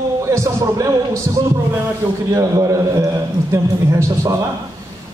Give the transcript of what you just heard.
Esse é um problema. O segundo problema que eu queria agora, no tempo que me resta falar,